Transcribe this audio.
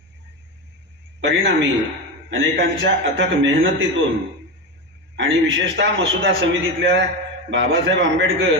परिणामी अनेकांच्या अथक मेहनतीतून आणि विशेषतः मसुदा समितीतल्या बाबासाहेब आंबेडकर.